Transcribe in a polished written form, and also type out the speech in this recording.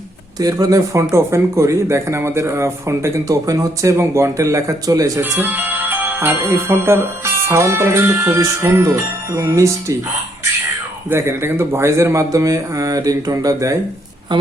তো এরপর আমি ফোনটা ওপেন করি। দেখেন আমাদের ফোনটা কিন্তু ওপেন হচ্ছে এবং বন্টেল লেখা চলে এসেছে। আর এই ফোনটার সাউন্ড কোয়ালিটি কিন্তু খুবই সুন্দর এবং মিষ্টি। দেখেন এটা কিন্তু ভয়েসের মাধ্যমে রিংটোনটা দেয়।